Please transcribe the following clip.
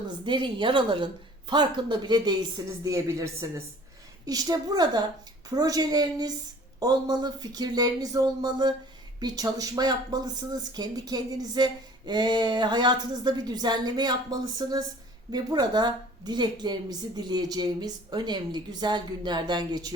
Derin yaraların farkında bile değilsiniz diyebilirsiniz. İşte burada projeleriniz olmalı, fikirleriniz olmalı, bir çalışma yapmalısınız, kendi kendinize hayatınızda bir düzenleme yapmalısınız ve burada dileklerimizi dileyeceğimiz önemli güzel günlerden geçiyor.